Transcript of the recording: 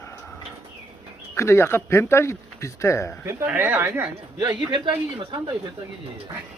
근데 약간 뱀딸기 비슷해. 뱀딸기. 아니. 야, 이게 뱀딸기지, 뭐 산딸기 뱀딸기지.